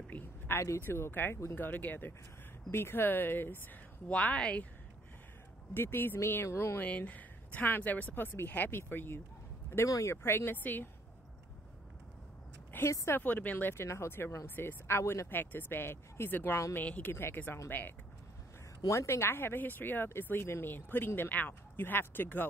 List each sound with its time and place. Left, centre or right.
0.6 s speech: left
1.5 s speech: left
4.1 s speech: left
5.8 s speech: left
6.8 s speech: left
9.8 s speech: left
10.2 s speech: left
12.8 s speech: left
13.2 s speech: left
13.8 s speech: left
16.8 s speech: left
17.1 s speech: left
18.9 s speech: left